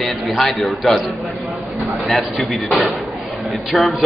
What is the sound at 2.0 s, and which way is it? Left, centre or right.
Speech, centre.